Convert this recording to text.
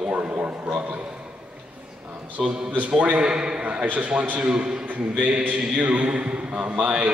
More and more broadly. So this morning, I just want to convey to you my